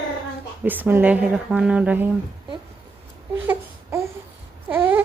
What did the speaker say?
বিসমিল্লাহির রহমানির রহিম।